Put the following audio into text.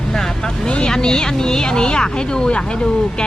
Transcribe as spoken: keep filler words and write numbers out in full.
นี่อันนี้อันนี้อันนี้อยากให้ดูอยากให้ดูแก